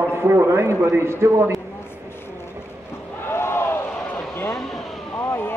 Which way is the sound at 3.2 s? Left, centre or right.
Left.